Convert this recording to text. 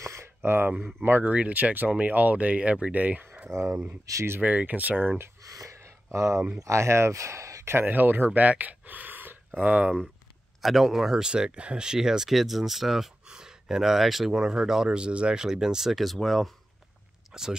Margarita checks on me all day, every day. She's very concerned. I have kind of held her back. I don't want her sick. She has kids and stuff. And actually one of her daughters has actually been sick as well. So